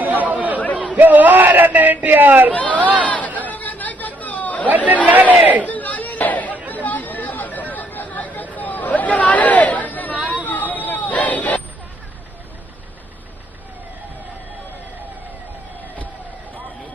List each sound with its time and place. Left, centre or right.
0.0 s chatter: right
0.9 s speech: right
2.5 s speech: left
3.4 s chatter: left
4.6 s speech: right
5.7 s chatter: left
10.2 s a sound: left